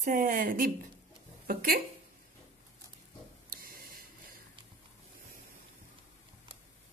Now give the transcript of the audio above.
سالب. OK.